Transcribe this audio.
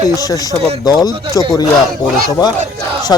স্বেচ্ছাসেবক দল চকরিয়া পৌরসভা।